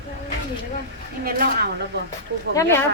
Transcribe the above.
นี่แม่นเราเอาแล้วบ่ผู้ผม ยามเหมียว